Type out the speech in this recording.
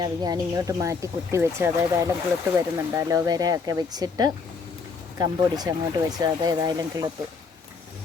അത് ഞാനിങ്ങോട്ട് മാറ്റി കുത്തി വെച്ച് അതേതായാലും കിളുത്ത് വരുന്നുണ്ട്. അലോവേര ഒക്കെ വെച്ചിട്ട് കമ്പൊടിച്ച് അങ്ങോട്ട് വെച്ച് അതേതായാലും കിളുത്തു.